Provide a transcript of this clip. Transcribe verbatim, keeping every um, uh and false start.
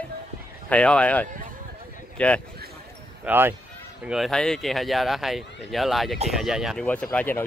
Hay đó bạn ơi. Ok. Rồi, mọi người thấy Kiên Haza đã hay thì nhớ like cho Kiên Haza nha. Đừng quên subscribe channel.